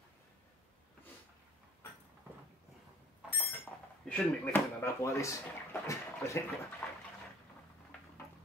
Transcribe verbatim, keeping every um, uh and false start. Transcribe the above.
You shouldn't be lifting it up like this. But anyway.